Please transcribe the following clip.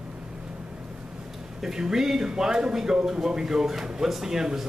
If you read, why do we go through what we go through? What's the end result?